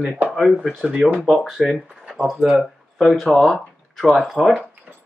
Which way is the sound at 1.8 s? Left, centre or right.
Centre.